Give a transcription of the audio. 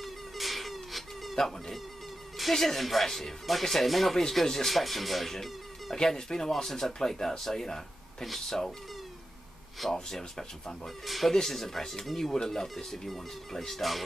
That one did. This is impressive. Like I said, it may not be as good as the Spectrum version. Again, it's been a while since I played that, so, you know, pinch of salt. But obviously I'm a Spectrum fanboy. But this is impressive, and you would have loved this if you wanted to play Star Wars.